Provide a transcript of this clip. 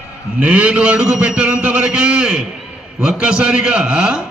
నేను అడుగు పెట్టినంత వరకే ఒక్కసారిగా.